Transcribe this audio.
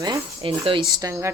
ఎంతో ఇష్టంగా.